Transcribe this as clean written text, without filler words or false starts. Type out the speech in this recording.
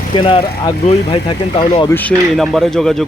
কেনার আগ্রহী ভাই থাকেন তাহলে অবশ্যই এই নাম্বারে যোগাযোগ।